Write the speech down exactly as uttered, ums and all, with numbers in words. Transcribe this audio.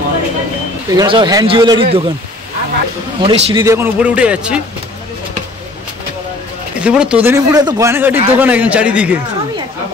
এখানে সব হ্যান্ড জুয়েলারির দোকান। আমরা এই সিঁড়ি দিয়ে এখন উপরে উঠে যাচ্ছি। এতে পুরো তোদের পুরো এত গয়নাগাটির দোকান একদম চারিদিকে।